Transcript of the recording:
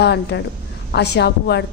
అంటాడు. ఆ షాపు వాడు.